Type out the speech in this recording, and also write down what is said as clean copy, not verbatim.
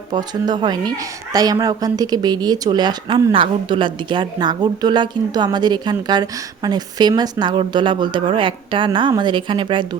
পছন্দ হয়নি, তাই আমরা ওখান থেকে বেরিয়ে চলে আসলাম নাগরদোলার দিকে। আর নাগরদোলা কিন্তু আমাদের এখানকার মানে ফেমাস নাগরদোলা বলতে পারো, একটা না, আমাদের এখানে প্রায়।